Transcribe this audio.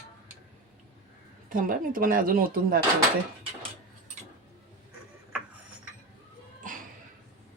थांबा, मी तुम्हाला अजून ओतून दाखवते.